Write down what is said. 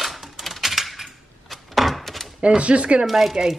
And it's just going to make a